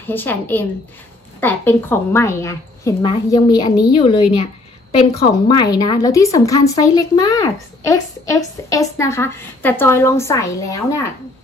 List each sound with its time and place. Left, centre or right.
0.0 s speech: centre